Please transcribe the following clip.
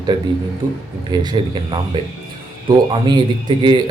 দিয়ে কিন্তু উঠে এসে এদিকে নামবে। তো আমি এদিক থেকে